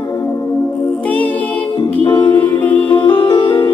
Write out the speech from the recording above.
തേൻകിളി.